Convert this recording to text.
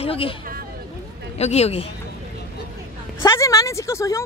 여기. 여기, 여기. 사진 많이 찍었어, 형.